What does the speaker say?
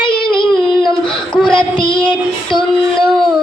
നിന്നും കുറത്തിയെത്തുന്നു.